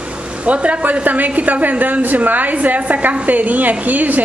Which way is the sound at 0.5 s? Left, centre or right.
Right.